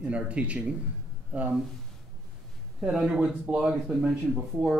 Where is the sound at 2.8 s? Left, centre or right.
Centre.